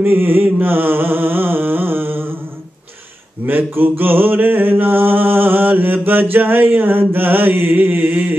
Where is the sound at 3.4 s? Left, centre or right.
Right.